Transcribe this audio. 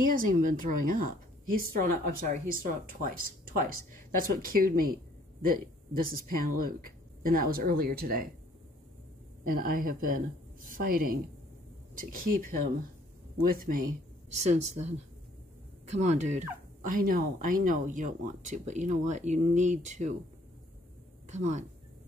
He hasn't even been throwing up. He's thrown up, I'm sorry, he's thrown up twice. Twice. That's what cued me that this is Panleuk. And that was earlier today. And I have been fighting to keep him with me since then. Come on, dude. I know you don't want to, but you know what? You need to. Come on.